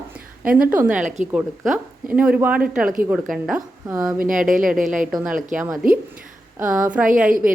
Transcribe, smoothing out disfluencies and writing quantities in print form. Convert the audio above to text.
എന്നിട്ടൊന്ന് ഇളക്കി കൊടുക്കുക. പിന്നെ ഒരുപാടിട്ട് ഇളക്കി കൊടുക്കണ്ട, പിന്നെ ഇടയിലിടയിലായിട്ടൊന്ന് ഇളക്കിയാൽ മതി. ഫ്രൈ ആയി.